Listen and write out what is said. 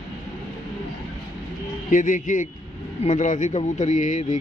ये देखिए एक मद्रासी कबूतर, ये।